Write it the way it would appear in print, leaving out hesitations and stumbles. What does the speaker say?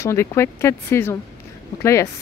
Ce sont des couettes 4 saisons. Donc là, il y a